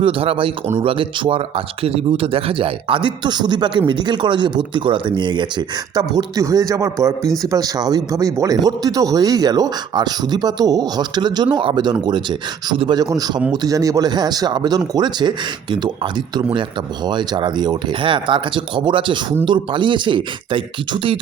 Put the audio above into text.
প্রিয় ধারাবাহিক অনুরাগের ছোঁয়ার আজকের রিভিউতে দেখা যায়, আদিত্য সুদীপাকে মেডিকেল কলেজে ভর্তি করাতে নিয়ে গেছে। তা ভর্তি হয়ে যাওয়ার পর প্রিন্সিপাল স্বাভাবিকভাবেই বলেন, ভর্তি তো হয়েই গেল, আর সুদীপা তো হস্টেলের জন্য আবেদন করেছে। সুদীপা যখন সম্মতি জানিয়ে বলে হ্যাঁ সে আবেদন করেছে, কিন্তু আদিত্যর মনে একটা ভয় চারা দিয়ে ওঠে। হ্যাঁ, তার কাছে খবর আছে সুন্দর পালিয়েছে, তাই কিছুতেই।